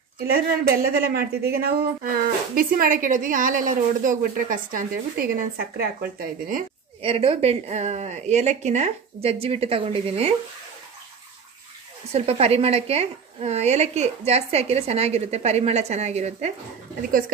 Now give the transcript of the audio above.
ಇಲ್ಲಾಂದ್ರೆ ನಾನು ಬೆಲ್ಲದಲ್ಲೇ ಮಾಡ್ತಿದ್ದೆ. ಈಗ ನಾವು ಬಿಸಿ ಮಾಡೋಕೆ ಇಡೋದು, ಈಗ ಹಾಲೆಲ್ಲ ಒಡೆದು ಹೋಗ್ಬಿಟ್ರೆ ಕಷ್ಟ ಅಂತ ಹೇಳ್ಬಿಟ್ಟು ಈಗ ನಾನು ಸಕ್ಕರೆ ಹಾಕ್ಕೊಳ್ತಾ ಇದ್ದೀನಿ. 2 ಏಲಕ್ಕಿನ ಜಜ್ಜಿ ಬಿಟ್ಟು ತಗೊಂಡಿದ್ದೀನಿ. ಸ್ವಲ್ಪ ಪರಿಮಳಕ್ಕೆ ಏಲಕ್ಕಿ ಜಾಸ್ತಿ ಹಾಕಿದ್ರೆ ಚೆನ್ನಾಗಿರುತ್ತೆ, ಪರಿಮಳ ಚೆನ್ನಾಗಿರುತ್ತೆ, ಅದಕ್ಕೋಸ್ಕರ.